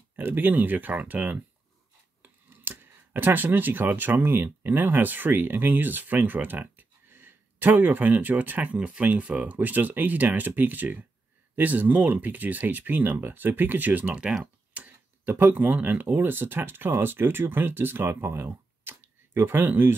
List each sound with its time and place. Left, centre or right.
0.1 s speech: right
8.7 s speech: centre; by 20.0 s right